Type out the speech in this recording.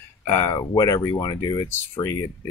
Whatever you want to do, it's free.